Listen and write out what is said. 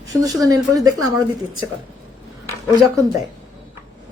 সুন্দর সুন্দর nail polish দেখলে আমারও দিতে ইচ্ছে করে, ও যখন দেয়।